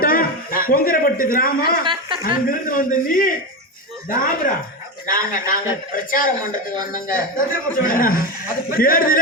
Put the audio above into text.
கொங்கரப்பட்டு கிராமம், அங்கிருந்து வந்து நீ டாபரா. நாங்க பிரச்சாரம் பண்றதுக்கு வந்தோங்க. தேர்தலே.